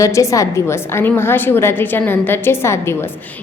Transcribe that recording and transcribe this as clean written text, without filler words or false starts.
7 दिवस आणि महाशिवरात्रीच्या नंतरचे 7 दिवस.